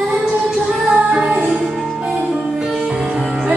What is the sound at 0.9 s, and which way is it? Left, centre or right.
Music, centre.